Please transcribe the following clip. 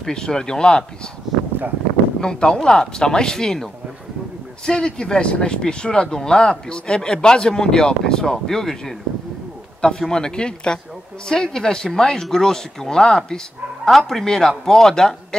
Espessura de um lápis? Tá. Não tá um lápis, tá mais fino. Se ele tivesse na espessura de um lápis, é base mundial, pessoal, viu, Virgílio? Tá filmando aqui? Tá. Se ele tivesse mais grosso que um lápis, a primeira poda